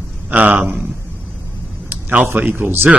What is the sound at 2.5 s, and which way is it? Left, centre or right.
Speech, right.